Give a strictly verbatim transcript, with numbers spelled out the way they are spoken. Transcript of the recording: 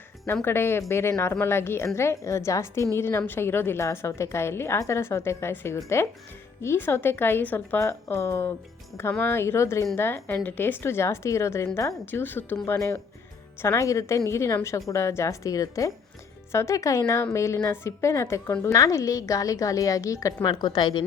ನಮ್ಮ ಕಡೆ ಬೇರೆ ನಾರ್ಮಲಾಗಿ ಅಂದರೆ ಜಾಸ್ತಿ ನೀರಿನ ಅಂಶ ಇರೋದಿಲ್ಲ ಆ ಸೌತೆಕಾಯಲ್ಲಿ, ಆ ಥರ ಸೌತೆಕಾಯಿ ಸಿಗುತ್ತೆ. ಈ ಸೌತೆಕಾಯಿ ಸ್ವಲ್ಪ ಘಮ ಇರೋದ್ರಿಂದ ಆ್ಯಂಡ್ ಟೇಸ್ಟು ಜಾಸ್ತಿ ಇರೋದ್ರಿಂದ ಜ್ಯೂಸು ತುಂಬಾ ಚೆನ್ನಾಗಿರುತ್ತೆ, ನೀರಿನ ಅಂಶ ಕೂಡ ಜಾಸ್ತಿ ಇರುತ್ತೆ. ಸೌತೆಕಾಯಿನ ಮೇಲಿನ ಸಿಪ್ಪೆನ ತೆಕ್ಕೊಂಡು ನಾನಿಲ್ಲಿ ಗಾಲಿ ಗಾಲಿಯಾಗಿ ಕಟ್ ಮಾಡ್ಕೋತಾ ಇದ್ದೀನಿ.